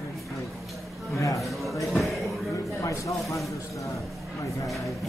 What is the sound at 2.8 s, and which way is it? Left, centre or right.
Speech, left.